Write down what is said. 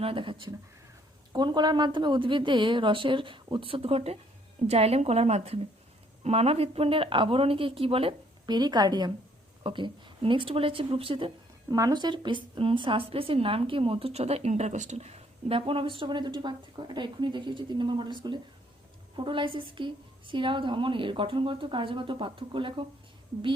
দেখাচ্ছে না। কোন কলার মাধ্যমে উদ্ভিদে রসের উৎস ঘটে? জাইলেম কলার মাধ্যমে। মানব হৃৎপিণ্ডের আবরণীকে কি বলে? পেরিকার্ডিয়াম। ওকে, নেক্সট বলেছে গ্রুপ সিতে মানুষের শ্বাসপেশির নাম কি? মধ্যচ্ছদা ইন্টারকোস্টাল। ব্যাপন অভিস্রবণের দুটি পার্থক্য, এটা এক্ষুনি দেখিয়েছি 3 নম্বর মডেল স্কুলে। ফটোলাইসিস কি? শিরা ও ধমনীর গঠনগত কার্যগত পার্থক্য লেখো। বি।